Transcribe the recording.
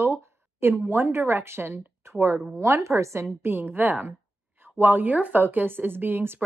In one direction toward one person being them, while your focus is being spread.